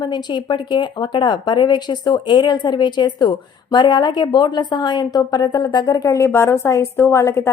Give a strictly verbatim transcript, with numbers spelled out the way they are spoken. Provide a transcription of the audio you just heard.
సంబంధించి ఇప్పటికే అక్కడ పర్యవేక్షిస్తూ, ఏరియల్ సర్వే చేస్తూ, మరి అలాగే బోట్ల సహాయంతో ప్రజల దగ్గరికి వెళ్ళి భరోసా ఇస్తూ వాళ్ళకి.